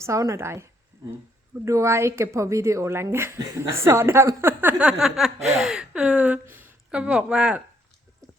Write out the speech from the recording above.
Savner deg. Du var ikke på video lenger, sa dem. เออ ก็บอกว่า